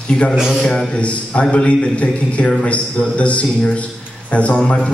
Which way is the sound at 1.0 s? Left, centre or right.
Left.